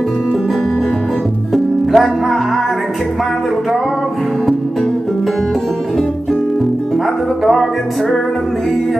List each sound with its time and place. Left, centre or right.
1.5 s music: centre